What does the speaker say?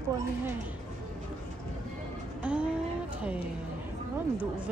Pawh hi hei eee thei rawn duh ve.